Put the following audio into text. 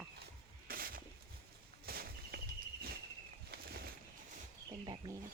เป็นแบบนี้นะ